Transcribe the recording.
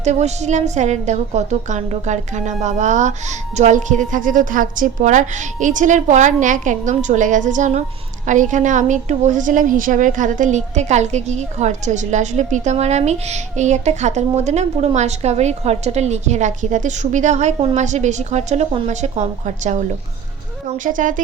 বসেছিলাম স্যারের দেখো কত কাণ্ড কারখানা, বাবা জল খেতে থাকছে তো থাকছে, পড়ার এই ছেলের পড়ার ন্যাক একদম চলে গেছে জানো। আর এখানে আমি একটু বসেছিলাম হিসাবের খাতাতে লিখতে কালকে কী কী খরচা হয়েছিল। আসলে প্রীতম আর আমি এই একটা খাতার মধ্যে না পুরো মাস কাবারি খরচাটা লিখে রাখি, তাতে সুবিধা হয় কোন মাসে বেশি খরচা হলো কোন মাসে কম খরচা হলো। সংসার চালাতে।